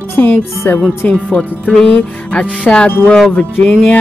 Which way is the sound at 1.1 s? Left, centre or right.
Centre.